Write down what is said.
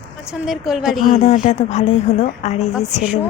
পছন্দের কোলবালিশ। খাওয়া দাওয়াটা তো ভালোই হলো। আর এই যে ছেলে।